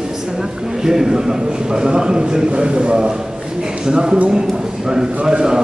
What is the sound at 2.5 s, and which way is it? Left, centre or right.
A man's voice, right.